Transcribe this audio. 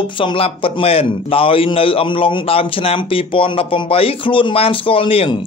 សម្លាប់ពិតមែន ដោយនៅអំឡុងដើមឆ្នាំ2018 ខ្លួនបានស្គាល់នាង។